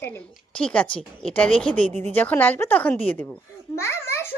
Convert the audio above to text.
ঠিক আছে, এটা রেখে দেই, দিদি যখন আসবে তখন দিয়ে দেবো। মা মা।